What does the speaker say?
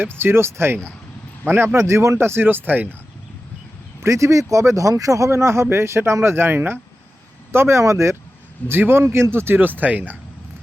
চিরস্থায়ী না, মানে আপনার জীবনটা চিরস্থায়ী না। পৃথিবী কবে ধ্বংস হবে না হবে সেটা আমরা জানি না, তবে আমাদের জীবন কিন্তু চিরস্থায়ী না।